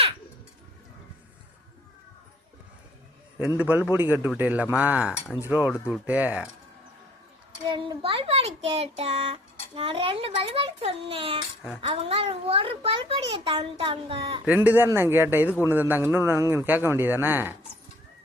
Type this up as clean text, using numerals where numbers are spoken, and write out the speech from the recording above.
ரெண்டு பல்பொடி கட்டு விட்டே இல்லைம்மா, 5 ரூபா கொடுத்து விட்டு. ரெண்டு பல்படி கேட்டேன் நான், ரெண்டு பல்படி சொன்னேன். அவங்க ஒரு பல்படியை தந்தாங்க. ரெண்டு தானே நான் கேட்டேன், எதுக்கு ஒன்று தந்தாங்க? இன்னொன்று நாங்கள் கேட்க வேண்டியதானே?